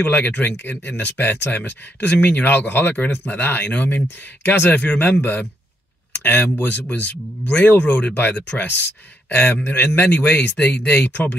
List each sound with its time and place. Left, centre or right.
0.0 s speech: left